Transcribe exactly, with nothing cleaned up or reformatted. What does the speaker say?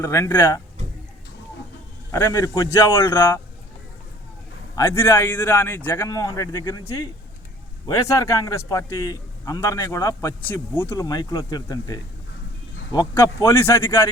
రండిరా, అరే మీరు కొజ్జావాళ్ళరా, అదిరా ఇదిరా అని జగన్మోహన్ రెడ్డి దగ్గర నుంచి వైఎస్ఆర్ కాంగ్రెస్ పార్టీ అందరినీ కూడా పచ్చి బూతులు మైకులో తిడుతుంటే ఒక్క పోలీస్ అధికారి.